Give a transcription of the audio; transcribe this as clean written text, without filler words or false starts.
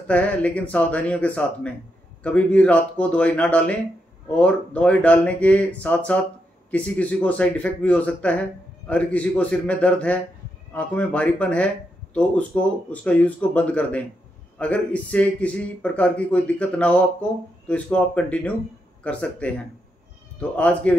है, लेकिन सावधानियों के साथ में। कभी भी रात को दवाई ना डालें और दवाई डालने के साथ साथ किसी किसी को साइड इफ़ेक्ट भी हो सकता है। अगर किसी को सिर में दर्द है, आंखों में भारीपन है, तो उसको उसका यूज़ को बंद कर दें। अगर इससे किसी प्रकार की कोई दिक्कत ना हो आपको तो इसको आप कंटिन्यू कर सकते हैं। तो आज के।